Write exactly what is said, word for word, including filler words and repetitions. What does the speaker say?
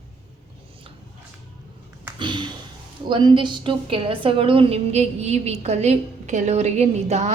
ಒಂದಿಷ್ಟು ಕೆಲಸಗಳು ನಿಮಗೆ ಈ ವೀಕಲ್ಲಿ ಕೆಲವರಿಗೆ ನಿಧಾನ.